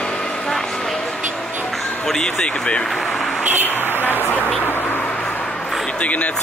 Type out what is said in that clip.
That's what you thinking. What are you thinking, baby? That's your thinking. You thinking that's